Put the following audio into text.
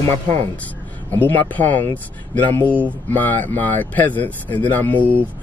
My pawns. I move my pawns, then I move my peasants, and then I move